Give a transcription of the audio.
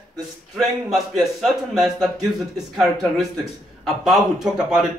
The string must be a certain mass that gives it its characteristics. Above we talked about it.